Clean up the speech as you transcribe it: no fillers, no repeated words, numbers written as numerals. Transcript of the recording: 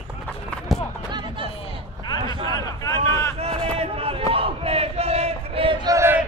Calma, calma, calma!